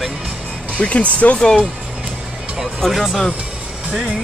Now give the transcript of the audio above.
We can still go under the thing.